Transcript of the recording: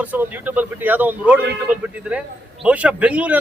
ಒಂದು ಯೂಟ್ಯೂಬ್ ಅಲ್ಲಿ ಬಿಟ್ಟು, ಯಾವುದೋ ಒಂದು ರೋಡ್ ಯೂಟ್ಯೂಬ್ ಅಲ್ಲಿ ಬಿಟ್ಟಿದ್ರೆ ಬಹುಶಃ ಬೆಂಗಳೂರು.